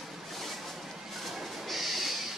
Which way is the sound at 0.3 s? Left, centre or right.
Centre.